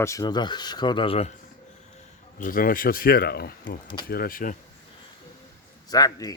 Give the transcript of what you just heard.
Zobaczcie, no dach, szkoda, że ten się otwiera. O, otwiera się. Zamknij.